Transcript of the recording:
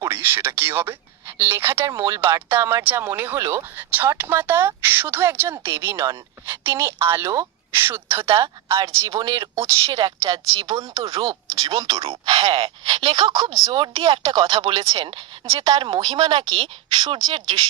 করি, সেটা কি হবে? লেখাটার মূল বার্তা আমার যা মনে হলো, ছট মাতা শুধু একজন দেবী নন, তিনি আলো, শুদ্ধতা আর জীবনের উৎসের একটা জীবন্ত রূপ। জীবন্ত রূপ। হ্যাঁ, লেখক খুব জোর দিয়ে একটা কথা বলেছেন যে তার মহিমা নাকি সূর্যের দৃশ্য।